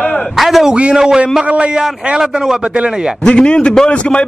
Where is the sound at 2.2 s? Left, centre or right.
Centre.